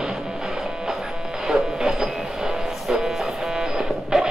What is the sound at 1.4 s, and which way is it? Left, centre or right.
Train, centre.